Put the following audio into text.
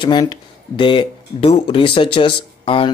They do researches on.